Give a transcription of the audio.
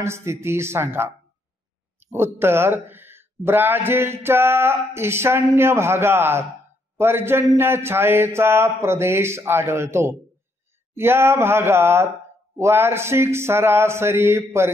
स्थिती सांगा. उत्तर, ब्राझीलच्या ईशान्य भागात पर्जन्य छायेचा प्रदेश आढळतो. या भागात वार्षिक सरासरी.